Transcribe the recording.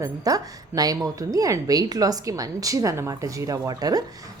అంతా నయమవుతుంది. And wait లాస్కి మంచిదన్నమాట జీరా వాటర్.